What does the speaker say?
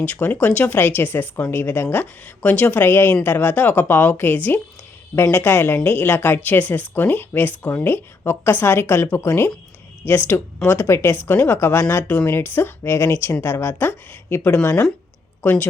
వేయించుకొని కొంచెం ఫ్రై చేసేసుకోండి. ఈ విధంగా కొంచెం ఫ్రై అయిన తర్వాత ఒక పావు కేజీ బెండకాయలండి ఇలా కట్ చేసేసుకొని వేసుకోండి. ఒక్కసారి కలుపుకొని జస్ట్ మూత పెట్టేసుకొని ఒక 1 or 2 minutes వేగనిచ్చిన తర్వాత ఇప్పుడు మనం కొంచెం.